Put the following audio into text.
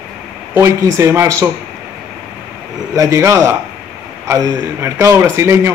Hoy, 15 de marzo, la llegada al mercado brasileño.